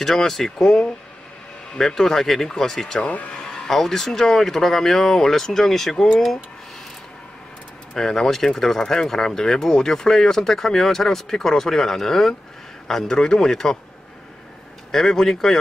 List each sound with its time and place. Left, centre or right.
0.0 s speech: centre
3.0 s speech: left
3.3 s speech: centre
7.9 s speech: centre
14.9 s speech: centre